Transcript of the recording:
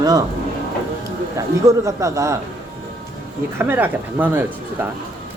자, 이거를 갖다가 이 카메라 이렇게 100만 원을 칩시다.